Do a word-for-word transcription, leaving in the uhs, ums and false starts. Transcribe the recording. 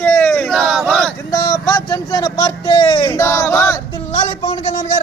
జిందాబాద్. జిందాబాద్ Janasena party. జిందాబాద్. వర్ధిల్లాలి పవన్ కళ్యాణ్ గారి.